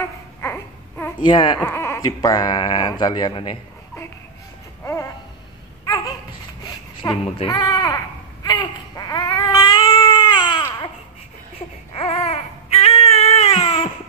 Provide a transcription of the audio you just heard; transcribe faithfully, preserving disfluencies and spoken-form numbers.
Ya, dipancalian nih. Selimutnya.